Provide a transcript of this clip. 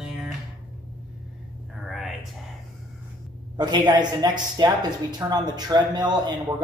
There. All right. Okay guys, the next step is we turn on the treadmill and we're